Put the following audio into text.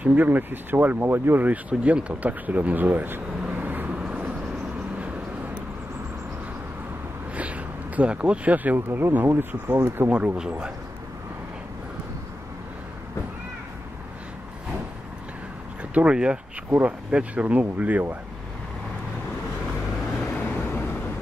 Всемирный фестиваль молодежи и студентов, так что ли он называется. Так, вот сейчас я выхожу на улицу Павлика Морозова, с которой я скоро опять сверну влево.